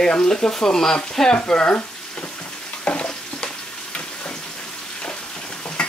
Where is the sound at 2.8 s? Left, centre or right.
Left.